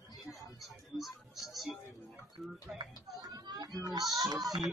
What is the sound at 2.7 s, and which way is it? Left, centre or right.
Speech, centre.